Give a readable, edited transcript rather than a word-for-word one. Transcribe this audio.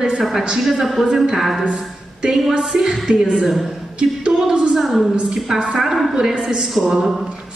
Das Sapatilhas Aposentadas, tenho a certeza que todos os alunos que passaram por essa escola